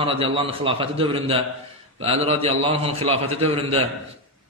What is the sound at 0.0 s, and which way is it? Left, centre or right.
A man's voice, centre.